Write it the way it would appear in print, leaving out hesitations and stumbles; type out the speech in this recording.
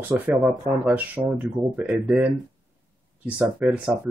Pour ce faire, on va prendre un chant du groupe Eden qui s'appelle.